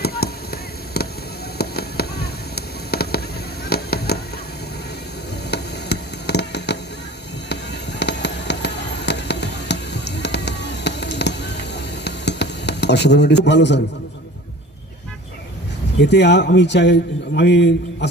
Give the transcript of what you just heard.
অসাধারণ, খুব ভালো স্যার। এতে আমি চাই, আমি।